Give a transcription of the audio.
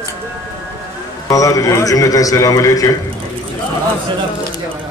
Diliyorum. Cümleten selamünaleyküm.